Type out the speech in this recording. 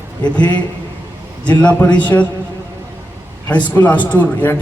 येथे जिल्हा परिषद हायस्कूल आष्टूर या.